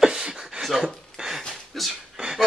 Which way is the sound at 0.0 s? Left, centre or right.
Centre.